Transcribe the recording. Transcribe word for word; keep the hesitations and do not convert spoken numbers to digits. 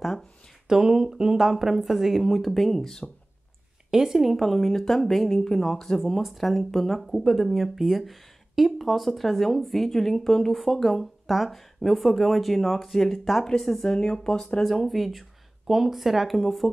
tá? Então, não, não dá pra me fazer muito bem isso. Esse limpa alumínio também limpa inox, eu vou mostrar limpando a cuba da minha pia e posso trazer um vídeo limpando o fogão, tá? Meu fogão é de inox e ele tá precisando e eu posso trazer um vídeo. Como que será que o meu fogão